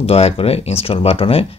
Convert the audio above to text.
দয়া করে ইনস্টল বাটনে।